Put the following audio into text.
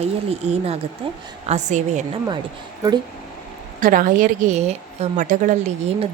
ಕೈಯಲ್ಲಿ ಏನಾಗುತ್ತೆ ಆ ಸೇವೆಯನ್ನು ಮಾಡಿ. ನೋಡಿ, ರಾಯರಿಗೆ ಮಠಗಳಲ್ಲಿ ಏನು.